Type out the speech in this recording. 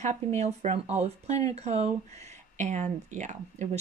Happy Mail from Olive Planner Co. And yeah, it was